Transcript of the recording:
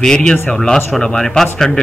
Variance है और last one हमारे पास स्टैंडर्ड।